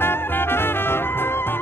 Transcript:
(no speech)